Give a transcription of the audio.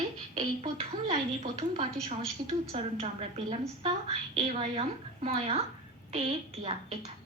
এই প্রথম লাইনের প্রথম পাঠের সংস্কৃত উচ্চারণটা আমরা পেলাম সা এবায়ম ময়া তে দিয়া, এটা।